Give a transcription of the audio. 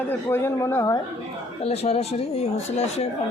প্রয়োজন মনে হয় তাহলে সরাসরি এই হোস্টেলে এসে।